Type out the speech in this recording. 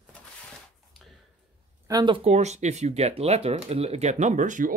And of course, if you get numbers, you